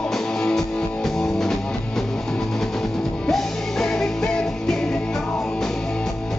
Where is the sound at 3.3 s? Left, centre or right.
Centre.